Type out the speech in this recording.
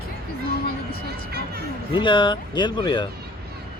Biz normalde dışarı çıkartmıyoruz. Mila, gel buraya.